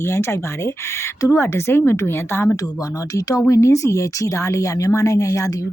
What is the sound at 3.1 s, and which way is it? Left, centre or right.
Speech, left.